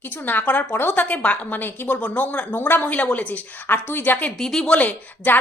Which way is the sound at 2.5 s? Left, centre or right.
Left.